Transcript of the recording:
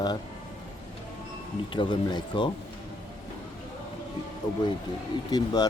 Litrowe mleko. Obojętnie. I Tymbark.